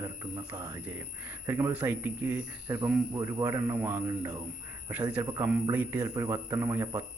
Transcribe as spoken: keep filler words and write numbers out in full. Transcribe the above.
നിലനിർത്തുന്ന സാഹചര്യം. ശരിക്കും നമ്മൾ സൈറ്റിക്ക് ചിലപ്പം ഒരുപാടെണ്ണം വാങ്ങുന്നുണ്ടാവും. പക്ഷേ അത് ചിലപ്പോൾ കംപ്ലീറ്റ് ചിലപ്പോൾ ഒരു പത്തെണ്ണം വാങ്ങിയാൽ പത്ത്.